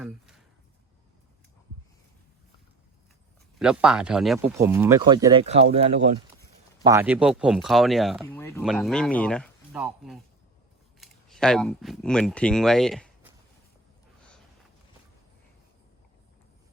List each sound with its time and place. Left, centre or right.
3.6 s speech: centre